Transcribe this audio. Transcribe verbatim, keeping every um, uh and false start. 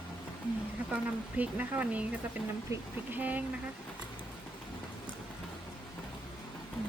นี่ขั้นตอนน้ำพริกนะคะ วันนี้ก็จะเป็นน้ำพริกพริกแห้งนะคะ